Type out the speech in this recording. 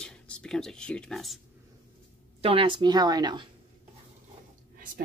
It just becomes a huge mess. Don't ask me how I know. I spent